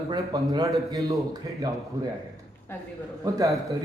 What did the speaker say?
15% लोक हे डावखुरे आहेत. अगदी बरोबर. मग त्या तरी.